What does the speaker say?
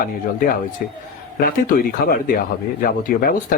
পানীয় জল দেওয়া হয়েছে। রাতে তৈরি খাবার দেওয়া হবে। যাবতীয় ব্যবস্থা।